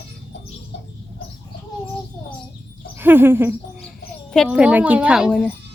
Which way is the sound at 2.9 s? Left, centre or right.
Centre.